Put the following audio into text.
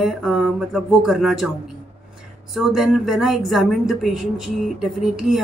मतलब वो करना चाहूँगी। So then when I examined the patient, she definitely